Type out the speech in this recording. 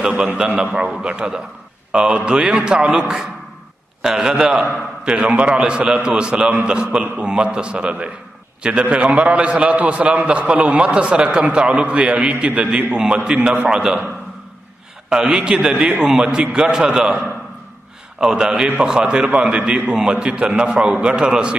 د بنده نفع او ګټه ده. او دویم تعلق هغه د پیغمبر علیه الصلاة والسلام د خپل امت سره دی، چې د پیغمبر علیه الصلاة والسلام د خپل امت سره کم تعلق دی، هغه کې د دې امتی نفع ده، هغه کې د دې امتی ګټه ده، او د هغې په خاطر باندې دې امتی ته نفع او ګټه رسي.